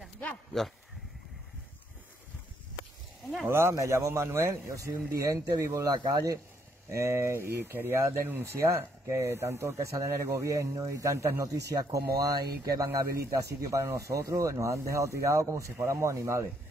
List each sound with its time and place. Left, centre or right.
0.2 s speech: left
3.4 s speech: right
6.9 s speech: right
8.5 s speech: right